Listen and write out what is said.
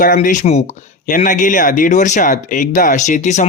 तुकाराम देशमुख यांना गेल्या 1.5 वर्षात एकदा शेती.